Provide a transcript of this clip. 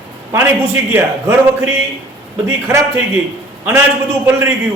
પાણી ઘૂસી ગયા, ઘર વખરી બધી ખરાબ થઈ ગઈ, અનાજ બધું પલળી ગયું.